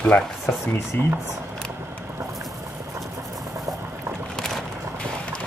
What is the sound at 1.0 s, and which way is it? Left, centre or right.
Speech, right.